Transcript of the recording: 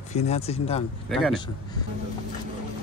Vielen herzlichen Dank. Sehr gerne. Dankeschön.